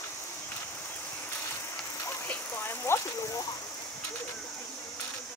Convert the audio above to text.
好奇怪，冇一條路我行。